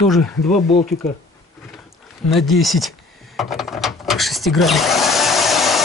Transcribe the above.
Тоже два болтика на 10 шестигранник.